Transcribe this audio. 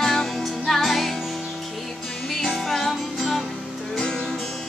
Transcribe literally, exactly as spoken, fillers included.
Tonight, keeping me from coming through.